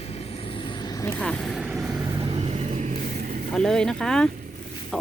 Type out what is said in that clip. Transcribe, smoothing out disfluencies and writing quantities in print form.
นี่ค่ะ เอาเลยนะคะ